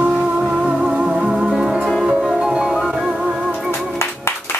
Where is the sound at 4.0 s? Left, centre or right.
Left.